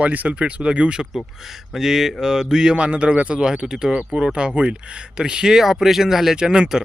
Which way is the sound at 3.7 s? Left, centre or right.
Centre.